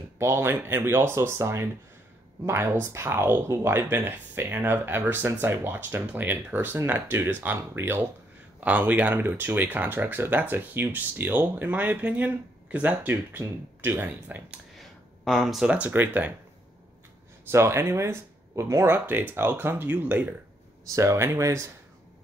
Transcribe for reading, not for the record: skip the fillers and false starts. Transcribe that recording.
Balling, and we also signed Myles Powell, who I've been a fan of ever since I watched him play in person. That dude is unreal. We got him into a two-way contract, so that's a huge steal, in my opinion, because that dude can do anything. So that's a great thing. So anyways, with more updates, I'll come to you later. So anyways,